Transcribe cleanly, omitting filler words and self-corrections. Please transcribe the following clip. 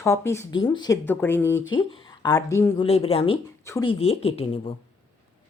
6 piece ডিম সেদ্ধ করে নিয়েছি, আর ডিমগুলো এবারে আমি ছুরি দিয়ে কেটে নেব।